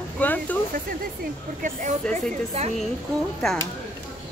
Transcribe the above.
Quanto? 65, porque é o 65, tá.